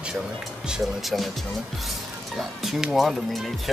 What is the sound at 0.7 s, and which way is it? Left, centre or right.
Speech, centre.